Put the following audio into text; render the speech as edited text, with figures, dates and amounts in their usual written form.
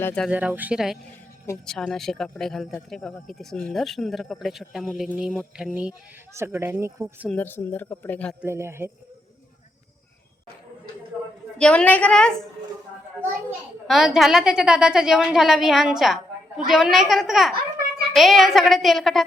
जरा उशीर आहे. खूप छान असे कपडे घालतात रे बाबा. किती सुंदर सुंदर कपडे छोट्या मुलींनी, मोठ्यांनी, सगळ्यांनी खूप सुंदर सुंदर कपडे घातलेले आहेत. जेवण नाही करस? हा, झाला त्याच्या दादाचा जेवण झाला, विहानचा. तू जेवण नाही करत का? ए, सगळे तेलकट.